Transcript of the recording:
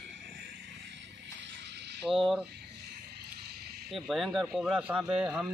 और ये भयंकर कोबरा सांप है। हम।